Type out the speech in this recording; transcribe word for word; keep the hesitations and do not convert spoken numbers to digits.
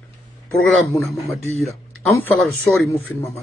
Programme muna Mamadi yira. Am fala sori mu fin Mamadi.